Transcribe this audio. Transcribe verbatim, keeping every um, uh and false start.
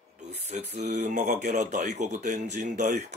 仏説マガキャラ大黒天神大福。